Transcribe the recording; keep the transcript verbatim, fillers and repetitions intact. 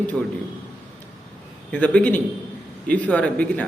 Told you. In the beginning, if you are a beginner,